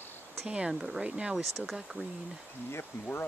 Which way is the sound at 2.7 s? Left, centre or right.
Left.